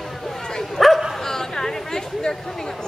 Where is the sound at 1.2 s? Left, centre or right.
Centre.